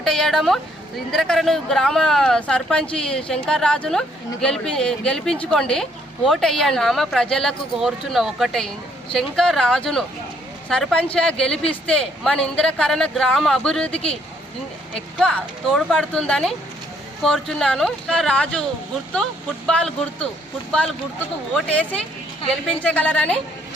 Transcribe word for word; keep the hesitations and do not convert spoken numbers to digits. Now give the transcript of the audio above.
వేయడము ఇంద్రకరణ్ గ్రామ సర్పంచ్ శంకర్ రాజును గెలిపి గెలిపించుకోండి, ఓటేయండి. గ్రామ ప్రజలకు కోరుచున్న ఒకటే, శంకర్ రాజును సర్పంచ్ గెలిపిస్తే మన ఇంద్రకరణ గ్రామ అభివృద్ధికి ఎక్కువ తోడ్పడుతుందని కోరుచున్నాను. రాజు గుర్తు ఫుట్బాల్ గుర్తు, ఫుట్బాల్ గుర్తుకు ఓటేసి గెలిపించగలరని.